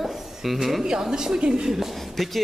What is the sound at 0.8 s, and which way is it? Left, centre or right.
A woman's voice, right.